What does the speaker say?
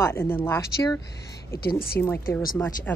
And then last year, it didn't seem like there was much at